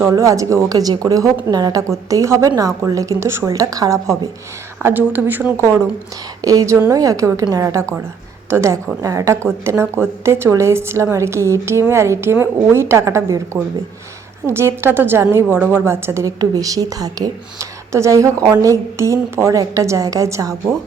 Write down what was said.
চলো আজকে ওকে যে করে হোক ন্যাড়াটা করতেই হবে, না করলে কিন্তু শরীরটা খারাপ হবে। আর যেহেতু ভীষণ গরম, এই জন্যই আর কি ওকে ন্যাড়াটা করা। তো দেখো ন্যাড়াটা করতে না করতে চলে এসেছিলাম আর কি এটিএমে, আর এটিএমে ওই টাকাটা বের করবে। জেদটা তো জানোই বড় বড় বাচ্চাদের একটু বেশিই থাকে। তো যাই হোক, অনেক দিন পর একটা জায়গায় যাব।